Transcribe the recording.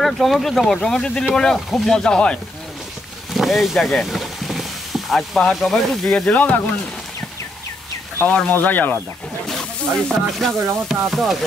Tomato দেবো, tomato দিলে বলে খুব মজা হয়। এই দেখেন আজ পাহা টমেটো দিয়ে দিলাম, এখন খাওয়ার মজাই আলাদা। খালি চাষ না করে আমার চা তো আছে।